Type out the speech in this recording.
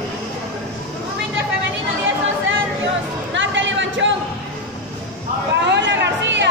Kumite femenino 10-11 años, Natalie Banchón, Paola García.